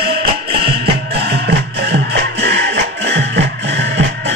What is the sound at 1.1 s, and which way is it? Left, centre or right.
Music, right.